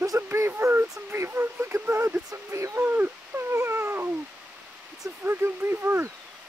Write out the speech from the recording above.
There's a beaver! It's a beaver! Look at that! It's a beaver! Wow! It's a freaking beaver!